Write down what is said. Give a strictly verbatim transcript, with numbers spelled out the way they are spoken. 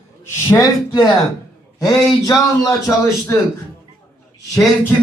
Şevkle, heyecanla çalıştık. Şevkimiz